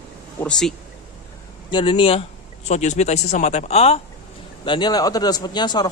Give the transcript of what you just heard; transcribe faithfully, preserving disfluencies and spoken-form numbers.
Kursi. Ya, ini ya, slot U S B Type C sama Type A. Dan ini layout dashboardnya.